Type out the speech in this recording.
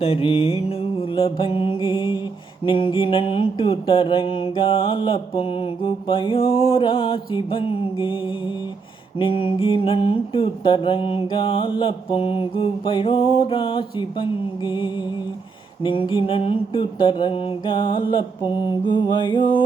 రేణువుల భంగి నింగినంటు తరంగాల పొంగు పయోరాశి భంగి, నింగినంటు తరంగాల పొంగు పయోరాశి భంగి, నింగినంటు తరంగాల పొంగు వయో.